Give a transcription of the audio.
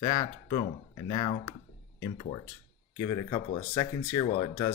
That, boom, and now import. Give it a couple of seconds here while it does.